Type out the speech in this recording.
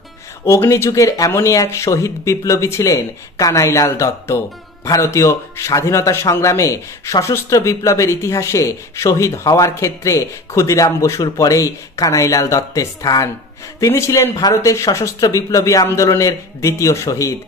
অগ্নিযুগের এমনই এক শহীদ বিপ্লবী ছিলেন কানাইলাল দত্ত। ভারতীয় স্বাধীনতা সংগ্রামে সশস্ত্র বিপ্লবের ইতিহাসে শহীদ হওয়ার ক্ষেত্রে ক্ষুদিরাম বসুর পরেই কানাইলাল দত্তের স্থান। তিনি ছিলেন ভারতের সশস্ত্র বিপ্লবী আন্দোলনের দ্বিতীয় শহীদ।